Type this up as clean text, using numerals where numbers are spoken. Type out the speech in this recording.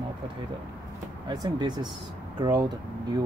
Potato. I think this is growed new.